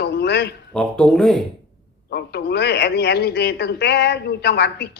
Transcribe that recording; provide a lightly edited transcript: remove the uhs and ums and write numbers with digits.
ตรงเลย ออกตรงเลย ออกตรงเลย อันนี้ตั้งแต่อยู่จังหวัดพิจ